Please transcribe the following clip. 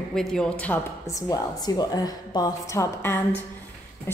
With your tub as well. So you've got a bathtub and a